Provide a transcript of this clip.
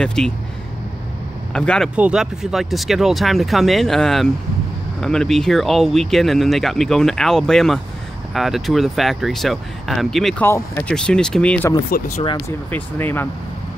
50. I've got it pulled up if you'd like to schedule a time to come in. I'm going to be here all weekend, and then they got me going to Alabama to tour the factory. So give me a call at your soonest convenience. I'm going to flip this around so you have a face to the name. I'm